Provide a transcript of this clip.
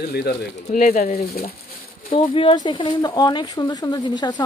লেদারের এগুলা। তো ভিউয়ার্স, এখানে কিন্তু অনেক সুন্দর সুন্দর জিনিস আছে।